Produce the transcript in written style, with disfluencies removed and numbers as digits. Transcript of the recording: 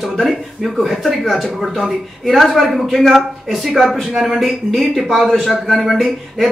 వద్దని మీకు హెచ్చరికగా చెప్పబడుతోంది. ఈ రాశి వారికి ముఖ్యంగా ఎస్సీ కార్పొరేషన్ కానివ్వండి, నీటి పారుదల శాఖ కానివ్వండి, లేదా